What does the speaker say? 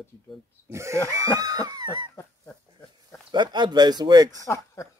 You don't. That advice works.